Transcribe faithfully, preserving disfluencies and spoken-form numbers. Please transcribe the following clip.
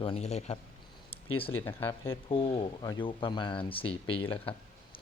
ตัวนี้เลยครับ พี่สลิดนะครับ เพศผู้อายุประมาณ สี่ ปีแล้วครับ